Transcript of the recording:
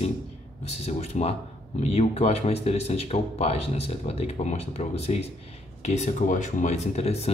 Você se acostumar. E o que eu acho mais interessante é que é o página, certo? Vou até aqui para mostrar para vocês que esse é o que eu acho mais interessante.